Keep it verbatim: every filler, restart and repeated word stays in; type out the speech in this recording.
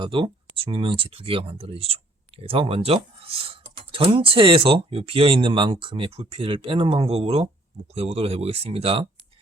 직육면체 두 개가 만들어지죠. 그래서 먼저 전체에서 요 비어있는 만큼의 부피를 빼는 방법으로 구해보도록 해보겠습니다.